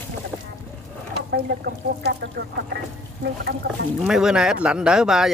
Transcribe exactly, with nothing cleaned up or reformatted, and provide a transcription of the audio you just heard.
Mấy bữa nay ít lạnh đỡ ba.